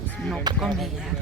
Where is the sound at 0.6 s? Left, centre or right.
Centre.